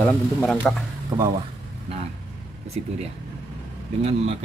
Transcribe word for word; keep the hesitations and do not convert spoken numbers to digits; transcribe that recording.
Dalam tentu merangkak ke bawah. Nah, ke situ dia. Dengan memakai